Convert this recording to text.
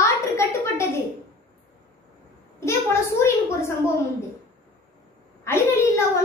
காற்று கட்டுப்பட்டது. இதே போல சூரியனுக்கு ஒரு சம்பவம் உண்டு. அலி ரலியல்லாஹு.